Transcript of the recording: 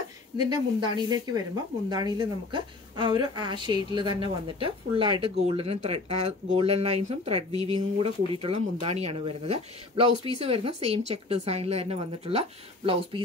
ഇതിന്റെ മുന്താണിയിലേക്ക് വരുമ്പോൾ മുന്താണിയിൽ നമുക്ക് ആ ഒരു ഷെയ്ഡിൽ തന്നെ വന്നിട്ട് ഫുള്ളായിട്ട് ഗോൾഡൻ ലൈൻസും ത്രെഡ് വീവിങ്ങും കൂടെ കൂടിയിട്ടുള്ള മുന്താണിയാണ് വരുന്നത്. ബ്ലൗസ് പീസ് വരുന്ന സെയിം ചെക്ക് ഡിസൈനിൽ തന്നെ വന്നിട്ടുള്ള ബ്ലൗസ് പീസ്.